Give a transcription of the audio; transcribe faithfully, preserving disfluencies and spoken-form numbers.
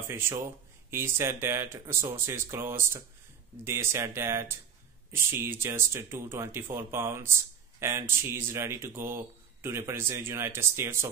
Of a show. He said that sources closed. They said that she's just two hundred twenty-four pounds and she's ready to go to represent United States of.